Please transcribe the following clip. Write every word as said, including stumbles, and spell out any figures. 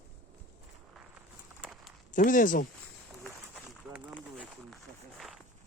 Değil mi Deniz? Rüzgardan dolayı kurumuş zaten.